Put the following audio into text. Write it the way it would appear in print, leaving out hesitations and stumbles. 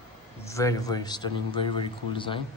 Very, very stunning, very, very cool design.